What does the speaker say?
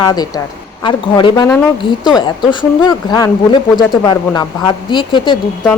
এটার। আর ঘরে বানানো ঘি তো এত সুন্দর ঘ্রাণ বলে বোঝাতে পারবো না, ভাত দিয়ে খেতে দুর্দান্ত।